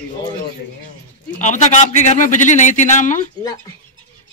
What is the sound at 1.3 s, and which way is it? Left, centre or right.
Speech, left.